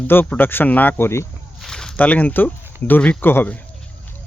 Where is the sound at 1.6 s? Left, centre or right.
Centre.